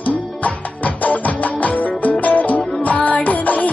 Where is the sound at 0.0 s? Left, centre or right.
Left.